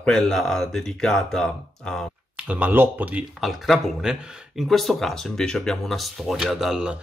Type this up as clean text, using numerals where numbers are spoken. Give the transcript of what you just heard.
Quella dedicata al malloppo di Al Crapone. In questo caso invece abbiamo una storia dal